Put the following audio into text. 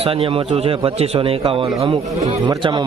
સાનિયા મરચું છે 2551. અમુક મરચામાં.